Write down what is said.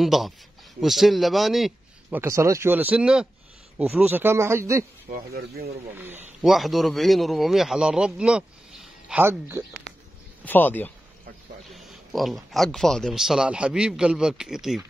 نضاف، والسن لباني ما كسرتش ولا سنة. وفلوسها كام يا حاج دي؟ 41 و400. 41 و400 حلال ربنا، حق فاضية. حق فاضية. والله حق فاضية. بالصلاة على الحبيب قلبك يطيب.